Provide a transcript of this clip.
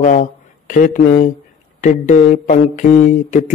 खेत में टिड्डे, पंखी, तितली।